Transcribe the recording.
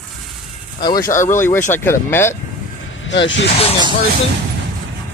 I really wish I could have met Shoestring in person.